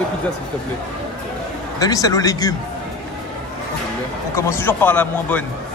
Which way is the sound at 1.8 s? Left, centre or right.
Centre.